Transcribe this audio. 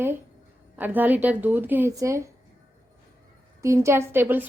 अर्धा लिटर दूध घ्यायचे, 3-4 टेबल.